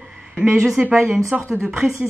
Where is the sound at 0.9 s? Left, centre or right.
Centre.